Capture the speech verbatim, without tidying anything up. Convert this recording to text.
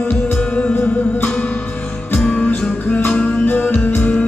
부족한 너를.